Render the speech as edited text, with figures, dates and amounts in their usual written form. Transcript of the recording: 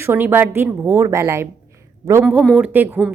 শনিবার দিন ভোরবেলায় ব্রহ্ম মুহূর্তে ঘুম।